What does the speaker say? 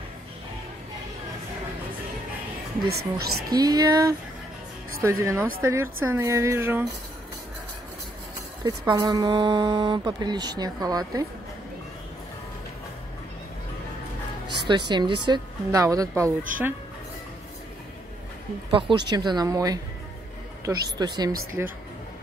Здесь мужские. 190 лир цены я вижу. Эти, по-моему, поприличнее халаты. 170. Да, вот это получше. Похож чем-то на мой. Тоже 170 лир.